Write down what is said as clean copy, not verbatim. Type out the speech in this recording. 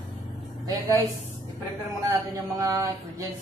Kaya guys, i-prepare muna natin yung mga ingredients.